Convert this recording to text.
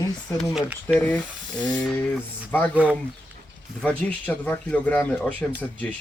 Miejsce numer 4 z wagą 22 kg 810.